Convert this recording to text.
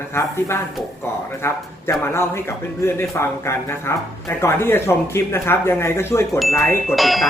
นะครับที่บ้านกกอกนะครับ จะมาเล่าให้กับเพื่อนๆได้ฟังกันนะครับ แต่ก่อนที่จะชมคลิปนะครับ ยังไงก็ช่วยกดไลค์กดติดตาม